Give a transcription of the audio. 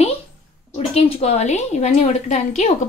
ఉడికించుకోవాలి. ఇవన్నీ ఉడకడానికి ఒక